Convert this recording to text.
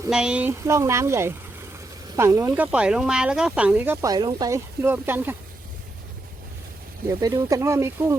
ในร่องน้ำใหญ่ ฝั่งนู้นก็ปล่อยลงมาแล้วก็ฝั่งนี้ก็ปล่อยลงไปรวมกันค่ะ เดี๋ยวไปดูกันว่ามีกุ้ง